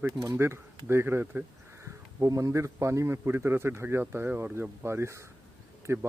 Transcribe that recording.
एक मंदिर देख रहे थे, वो मंदिर पानी में पूरी तरह से ढक जाता है और जब बारिश के बाद।